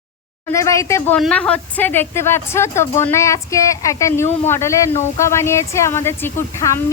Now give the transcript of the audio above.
আমাদের বাড়িতে বন্যা হচ্ছে দেখতে পাচ্ছ। তো বন্যায় আজকে একটা নিউ মডেলের নৌকা বানিয়েছে আমাদের চিকুর ঠাম্মি।